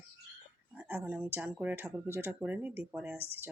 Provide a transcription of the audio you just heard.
এখন আমি চান করে ঠাকুর পুজোটা করে নিই, দিয়ে পরে আসছি।